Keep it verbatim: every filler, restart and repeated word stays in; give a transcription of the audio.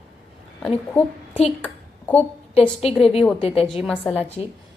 आणि खूप थिक, खूप टेस्टी ग्रेव्ही होते त्याची मसाल्याची.